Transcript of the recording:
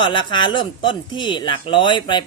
ราคาเริ่มต้นที่หลักร้อยไป